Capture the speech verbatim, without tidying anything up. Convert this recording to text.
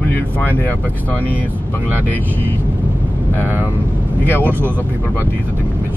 You'll find here Pakistanis, Bangladeshi, um, you get all sorts of people, but these are the